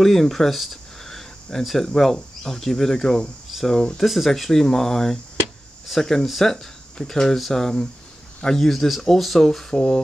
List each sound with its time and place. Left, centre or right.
0.0 s speech: centre
4.3 s speech: centre
7.6 s speech: centre
8.5 s speech: centre